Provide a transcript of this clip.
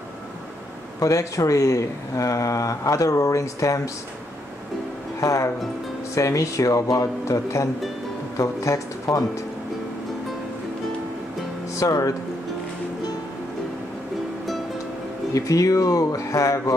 But actually, other rolling stamps have same issue about the text font. Third, if you have